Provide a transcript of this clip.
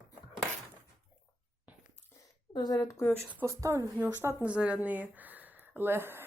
На зарядку я зараз поставлю, у нього штатний зарядний, але.